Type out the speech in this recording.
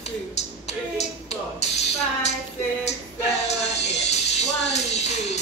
2, 3, 4, 5, 6, 7, 8. 1, 2.